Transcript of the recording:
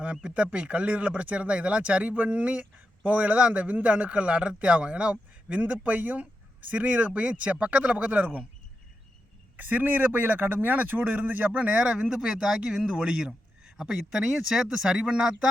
பித்தப்பை கல்லீரலில் பிரச்சனை இருந்தால் இதெல்லாம் சரி பண்ணி போகையில் தான் அந்த விந்து அணுக்கள் அடர்த்தி ஆகும். ஏன்னா விந்து பையும் சிறுநீரக பையும் பக்கத்தில் பக்கத்தில் இருக்கும். சிறுநீரக பையில் கடுமையான சூடு இருந்துச்சு அப்படின்னா நேராக விந்து பையை தாக்கி விந்து ஒழுகிரும். அப்போ இத்தனையும் சேர்த்து சரி பண்ணாதான்.